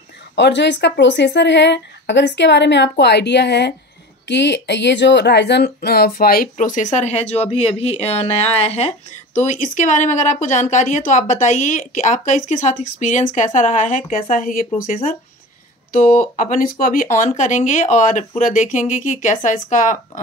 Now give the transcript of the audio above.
और जो इसका प्रोसेसर है, अगर इसके बारे में आपको आइडिया है कि ये जो Ryzen 5 processor है जो अभी अभी नया आया है, तो इसके बारे में अगर आपको जानकारी है तो आप बताइए कि आपका इसके साथ एक्सपीरियंस कैसा रहा है, कैसा है ये प्रोसेसर। तो अपन इसको अभी ऑन करेंगे और पूरा देखेंगे कि कैसा इसका।